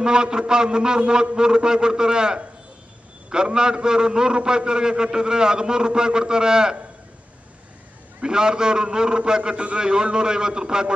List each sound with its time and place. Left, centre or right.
0.0 s a man's voice: centre
8.2 s a man's voice: centre